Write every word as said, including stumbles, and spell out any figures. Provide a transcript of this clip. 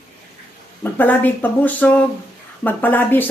Magpalabig pabusog, magpalabi.